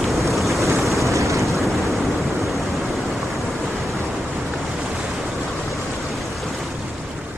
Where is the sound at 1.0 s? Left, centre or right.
Right.